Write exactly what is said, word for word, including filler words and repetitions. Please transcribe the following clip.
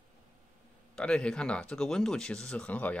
大家可以看到，这个温度其实是很好压。